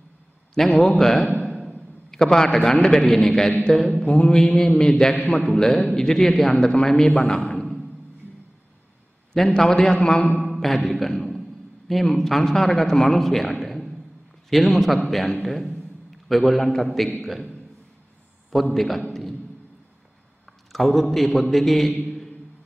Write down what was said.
දැන් ඕක එකපාරට ගන්න බැරි වෙන එක ඇත්ත. පුහුණු වීමෙන් මේ දැක්ම තුල ඉදිරියට යන්න තමයි මේ බණ අහන්නේ. දැන් තව දෙයක් මම පැහැදිලි කරනවා. මේ සංසාරගත මිනිසයාට සියලුම සත්වයන්ට ඔයගොල්ලන්ටත් එක්ක පොත් දෙකක් තියෙනවා. කවුරුත් මේ පොත් දෙකේ